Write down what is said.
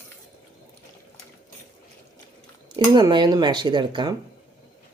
ഇത് നന്നായി ഒന്ന് മാഷ് ചെയ്തെടുക്കാം.